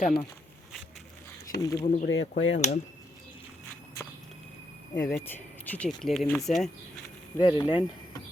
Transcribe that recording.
Tamam. Şimdi bunu buraya koyalım. Evet, çiçeklerimize verilen.